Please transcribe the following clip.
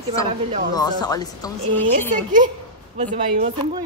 Que maravilhosa. Nossa, olha esse tomzinho aqui. Esse aqui. Você vai em uma, você põe.